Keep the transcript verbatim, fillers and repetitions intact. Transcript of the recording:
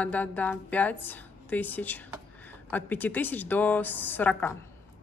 Да-да, пять тысяч. От пяти тысяч до сорока.